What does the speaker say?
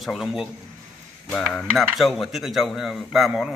Xào rau muống và nạp trâu và tiết canh trâu, ba món.